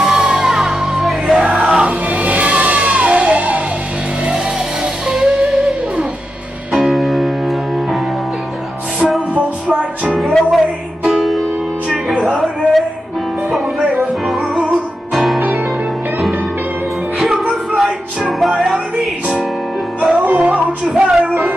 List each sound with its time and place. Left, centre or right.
0.0 s music: centre
2.0 s music: right
5.0 s music: centre
10.0 s music: centre
13.9 s music: centre
17.2 s music: centre
20.1 s music: centre